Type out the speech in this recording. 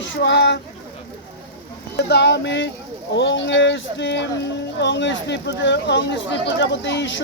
স্বাহা। দামে ওং শ্রী প্রজাপতি।